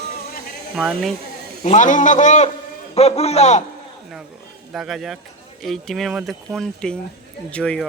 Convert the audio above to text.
মানিকনগর দেবুল্লা। নগর। দেখা যাক এই টিমের মধ্যে কোন টিম জয়ী।